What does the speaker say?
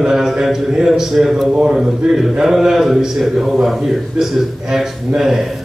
And to him said the Lord in the vision, Ananias, and he said, behold, I'm here. This is Acts 9.